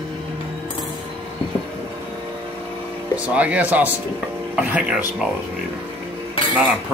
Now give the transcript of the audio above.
So I guess I'm not gonna smell this one either. Not on purpose.